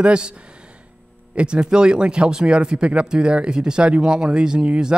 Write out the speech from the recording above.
This, it's an affiliate link, helps me out if you pick it up through there. If you decide you want one of these and you use that.